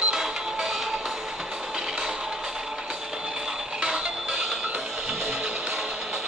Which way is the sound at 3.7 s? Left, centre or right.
Centre.